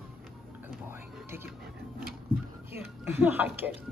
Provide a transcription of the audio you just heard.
Good boy. Take it. Here. I can't.